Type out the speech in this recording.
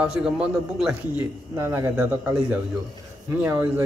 आपसी का मन तो भूख લાગી છે. ના ના કરતા તો કાલે જ આવજો. અહીંયા.